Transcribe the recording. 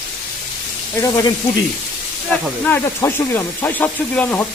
এটা দেখেন পুঁটি, না এটা 600 গ্রামে, 600-700 গ্রামে।